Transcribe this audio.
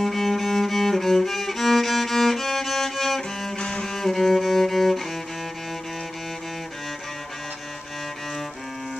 (no speech)